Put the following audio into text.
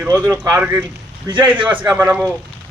ఈ రోజును కార్గిల్ విజయ్ దివస్గా మనము